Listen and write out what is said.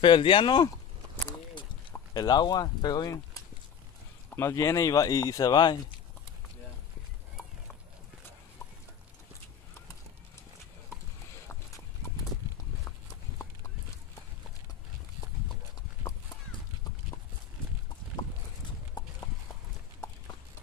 Feo el día, ¿no? Sí. El agua pegó bien. Más viene y va y se va.